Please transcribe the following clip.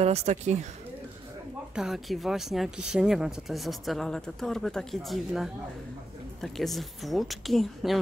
Teraz taki właśnie jakiś, ja nie wiem, co to jest za styl, ale te torby takie dziwne, takie zwłóczki. Nie wiem.